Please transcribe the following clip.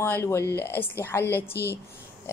والأسلحة التي.